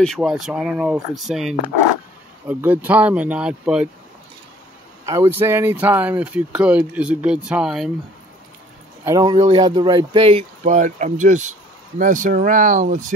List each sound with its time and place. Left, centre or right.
0.0 s speech: centre
5.0 s speech: centre
9.0 s speech: centre